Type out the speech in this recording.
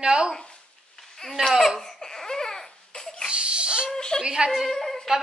No. No. Shh. We had to. Bye.